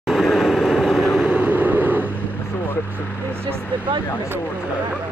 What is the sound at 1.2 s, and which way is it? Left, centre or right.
Vehicle, right.